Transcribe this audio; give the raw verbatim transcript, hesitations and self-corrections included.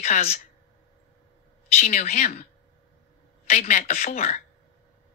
Because she knew him. They'd met before.